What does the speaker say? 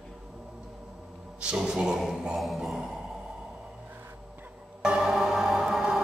So for a little mambo.